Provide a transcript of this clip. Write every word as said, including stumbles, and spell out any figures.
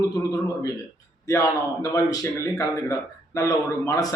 துரு துருன்னு வருவீங்க. தியானம் இந்த மாதிரி விஷயங்கள்லையும் கலந்துக்கிட நல்ல ஒரு மனச.